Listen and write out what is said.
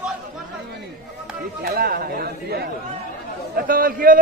খেলা। কি হলো?